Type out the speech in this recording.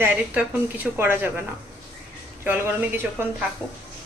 Direct তো এখন কিছু করা যাবে না, জল গরমে কিছুক্ষণ থাকুক।